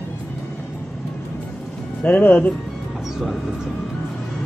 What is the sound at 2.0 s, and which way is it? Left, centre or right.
Speech, left.